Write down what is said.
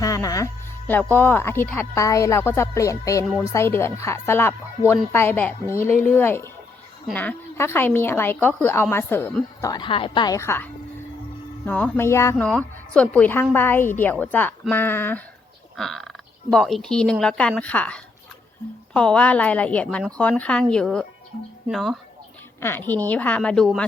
นะ แล้วก็อาทิตย์ถัดไปเราก็จะเปลี่ยนเป็นมูลไส้เดือนค่ะ สลับวนไปแบบนี้เรื่อยๆนะ ถ้าใครมีอะไรก็คือเอามาเสริมต่อท้ายไปค่ะ เนาะไม่ยากเนาะส่วนปุ๋ยทางใบเดี๋ยวจะมา บอกอีกทีหนึ่งแล้วกันค่ะ เพราะว่ารายละเอียดมันค่อนข้างเยอะ เนาะ ทีนี้พามาดูมา